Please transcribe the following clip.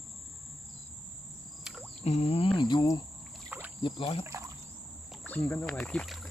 อยู่ เรียบร้อยครับ ชิงกันด้วยไหวพริบ